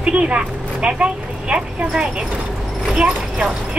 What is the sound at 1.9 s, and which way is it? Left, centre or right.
Speech, centre.